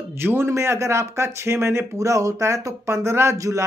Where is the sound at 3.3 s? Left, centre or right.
Right.